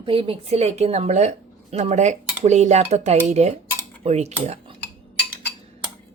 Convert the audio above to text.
അപ്പോൾ ഈ മിക്സിലേക്ക് നമ്മൾ നമ്മുടെ പുളിയില്ലാത്ത തൈര് ഒഴിക്കുക.